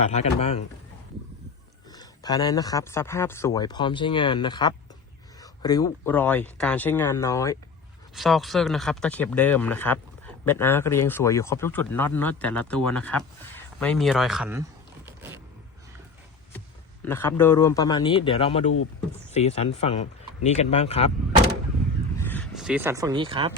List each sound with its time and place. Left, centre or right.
0.1 s speech: centre
1.9 s speech: centre
17.0 s speech: centre
22.2 s speech: centre